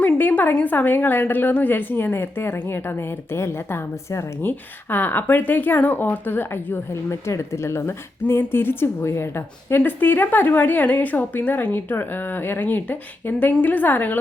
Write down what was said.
മിണ്ടിയും പറഞ്ഞും സമയം കളയണ്ടല്ലോ എന്ന് വിചാരിച്ച് ഞാൻ നേരത്തെ ഇറങ്ങി കേട്ടോ. നേരത്തെ അല്ല, താമസിച്ച് ഇറങ്ങി. അപ്പോഴത്തേക്കാണ് ഓർത്തത് അയ്യോ ഹെൽമെറ്റ് എടുത്തില്ലല്ലോ എന്ന്. പിന്നെ ഞാൻ തിരിച്ചു പോയി കേട്ടോ. എന്റെ സ്ഥിരം പരിപാടിയാണ് ഈ ഷോപ്പിൽ നിന്ന് ഇറങ്ങിയിട്ട് എന്തെങ്കിലും സാധനങ്ങൾ.